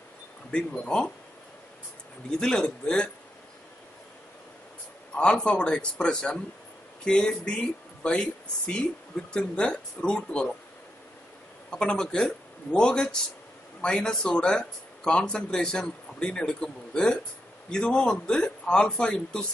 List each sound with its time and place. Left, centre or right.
0.5 s speech: centre
2.4 s speech: centre
5.1 s speech: centre
11.7 s speech: centre